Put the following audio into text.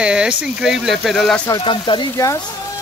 Es increíble, pero las alcantarillas.